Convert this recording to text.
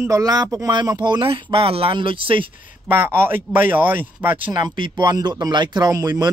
ដុល្លារពុកម៉ែបងប្អូនណាបាទឡានលុចស៊ីបាទ RX 300បាទឆ្នាំ2000លក់តម្លៃក្រោម10000។